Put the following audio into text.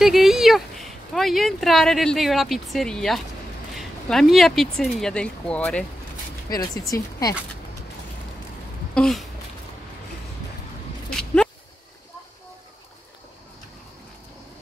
Che io voglio entrare nella pizzeria, la mia pizzeria del cuore. Vero Zizi? No.